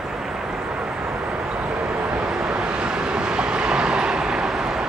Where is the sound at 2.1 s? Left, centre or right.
Centre.